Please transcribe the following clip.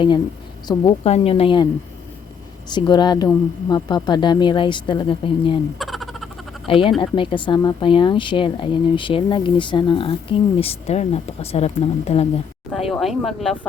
Ganyan. Subukan nyo na yan. Siguradong mapapadami rice talaga kayo niyan. Ayan, at may kasama pa yung shell. Ayan yung shell na ginisa ng aking mister. Napakasarap naman talaga. Tayo ay maglafa.